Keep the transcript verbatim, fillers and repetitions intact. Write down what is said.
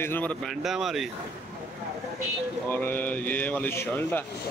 इस number pant है हमारी और ये वाली शर्ट है।